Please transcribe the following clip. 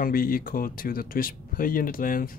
Be equal to the twist per unit length.